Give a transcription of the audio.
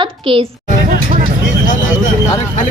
केस.